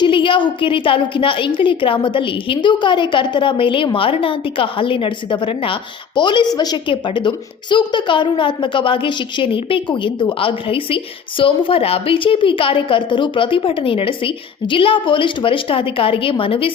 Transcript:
ಜಿಲ್ಲೆಯ ಹುಕ್ಕೇರಿ ತಾಲೂಕಿನ ಇಂಗಳಿ ಗ್ರಾಮದಲ್ಲಿ ಹಿಂದೂ ಕಾರ್ಯಕರ್ತರ ಮೇಲೆ ಮಾರಣಾಂತಿಕ ಹಲ್ಲೆ ನಡೆಸಿದವರನ್ನ ಪೊಲೀಸ್ ವಶಕ್ಕೆ ಪಡೆದು ಸೂಕ್ತ ಕಾನೂನಾತ್ಮಕವಾಗಿ ಶಿಕ್ಷೆ ನೀಡಬೇಕು ಎಂದು ಆಗ್ರಹಿಸಿ ಸೋಮವಾರ ಬಿಜೆಪಿ ಕಾರ್ಯಕರ್ತರು ಪ್ರತಿಭಟನೆ ನಡೆಸಿ ಜಿಲ್ಲಾ ಪೊಲೀಸ್ ವರಿಷ್ಠಾಧಿಕಾರಿಗೆ ಮನವಿ.